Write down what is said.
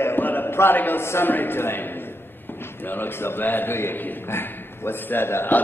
What a prodigal son returns. You don't look so bad, do you, kid? What's that,